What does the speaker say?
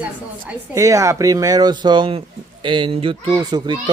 Hija, primero son en YouTube suscriptores.